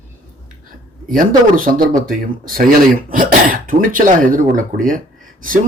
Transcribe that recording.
எந்த ஒரு சந்தர்ப்பத்தையும் செயலையும் துணிச்சலாக எதிர்கொள்ளக்கூடிய சிம்ம.